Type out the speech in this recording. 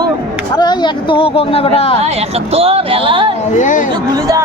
আরে 71 হোক না বেটা। 71 এলা। গুলি যা।